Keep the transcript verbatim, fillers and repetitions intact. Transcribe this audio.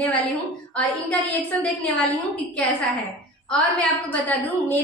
वाली हूँ और इनका रिएक्शन देखने वाली हूँ कि कैसा है। और मैं आपको बता दूं।